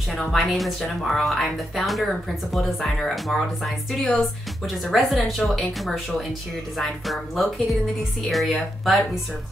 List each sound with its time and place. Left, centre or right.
0.3 s speech: centre